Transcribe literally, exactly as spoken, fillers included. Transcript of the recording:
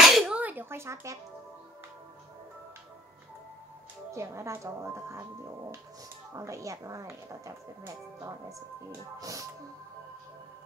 เดี๋ยวค่อยชาร์จแป๊บ เสียงและหน้าจอนะคะวิดีโอความละเอียดไม่เราจะเป็นแบบตอน S P.